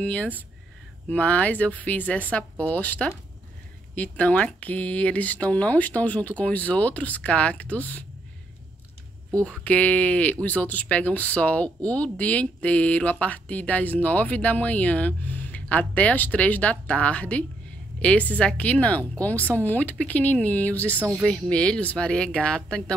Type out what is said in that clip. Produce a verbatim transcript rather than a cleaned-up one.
Mas eu fiz essa aposta e estão aqui, eles estão, não estão junto com os outros cactos, porque os outros pegam sol o dia inteiro, a partir das nove da manhã até as três da tarde. Esses aqui não, como são muito pequenininhos e são vermelhos, variegata, então